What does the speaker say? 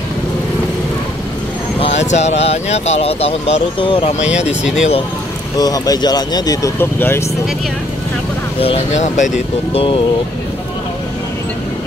Nah, acaranya kalau tahun baru tuh ramainya di sini loh. Tuh sampai jalannya ditutup guys tuh. Jalannya sampai ditutup.